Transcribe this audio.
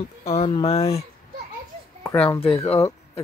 On my Crown Vic. Oh,